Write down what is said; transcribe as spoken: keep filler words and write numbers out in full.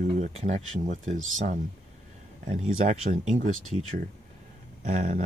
A connection with his son, and he's actually an English teacher, and.